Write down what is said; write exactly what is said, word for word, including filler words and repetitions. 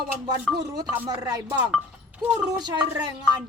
วันๆผู้รู้ทำอะไรบ้าง ผู้รู้ใช้แรงงาน